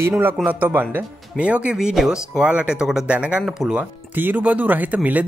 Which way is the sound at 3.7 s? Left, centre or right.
Right.